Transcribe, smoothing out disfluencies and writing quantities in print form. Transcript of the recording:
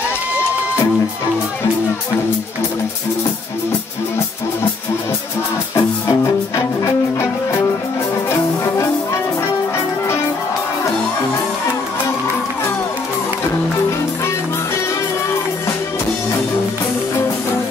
(no speech)